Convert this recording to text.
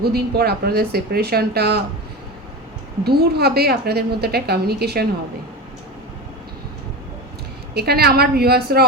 দীর্ঘদিন পর আপনাদের সেপারেশনটা দূর হবে, আপনাদের মধ্যে একটা কমিউনিকেশন হবে। এখানে আমার ভিউয়ার্সরা।